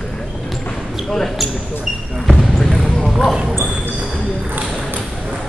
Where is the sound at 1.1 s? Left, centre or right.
Centre.